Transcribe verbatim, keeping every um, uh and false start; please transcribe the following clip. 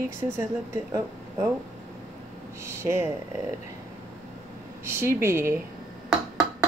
Since I looked at, oh, oh, shit. She be.